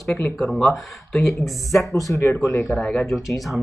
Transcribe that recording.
पे क्लिक करूंगा तो ये एग्जैक्ट उसी डेट को लेकर आएगा जो चीज़ हम।